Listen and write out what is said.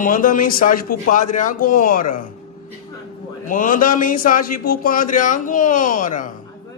Manda mensagem pro padre agora. Manda mensagem pro padre agora.